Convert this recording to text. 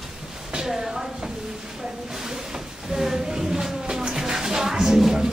Oggi vengono qua.